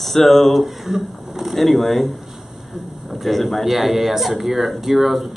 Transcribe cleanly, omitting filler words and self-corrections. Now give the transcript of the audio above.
So, anyway. Okay. Is it my turn? Yeah. So Giro's.